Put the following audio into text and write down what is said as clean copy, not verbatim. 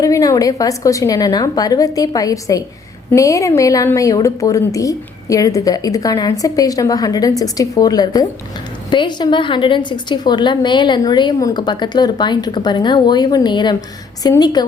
வினாவுடைய first question என்னன்னா, பருவத்தை பயிர் செய், நேர மேலாண்மையோடு பொருந்தி எழுதுக. இதுக்கான answer page number 164 இருக்குது. பேஜ் நம்பர் 164 மேலே நுழையும் முனுக்கு பக்கத்தில் ஒரு பாயிண்ட் இருக்கு பாருங்க. ஓய்வு நேரம் சிந்திக்கவும்.